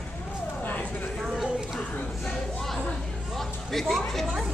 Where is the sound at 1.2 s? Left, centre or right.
Centre.